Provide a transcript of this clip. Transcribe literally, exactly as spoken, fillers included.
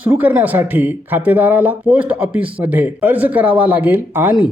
सुरू करण्यासाठी खातेदाराला पोस्ट ऑफिसमध्ये अर्ज करावा लागेल आणि.